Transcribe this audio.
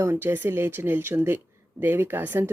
ఉంచేసి లేచి నిల్చుంది. దేవిక.